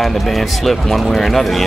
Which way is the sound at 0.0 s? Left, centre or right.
Centre.